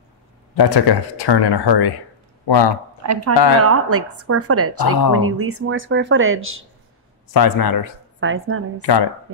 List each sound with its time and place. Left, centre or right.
0.6 s a man's voice: left
2.7 s speech: right
7.3 s speech: left
8.2 s speech: right